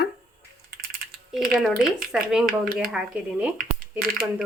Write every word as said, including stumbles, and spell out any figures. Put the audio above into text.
ಈಗ ನೋಡಿ, ಸರ್ವಿಂಗ್ ಬೌಲ್ಗೆ ಹಾಕಿದ್ದೀನಿ. ಇದಕ್ಕೊಂದು.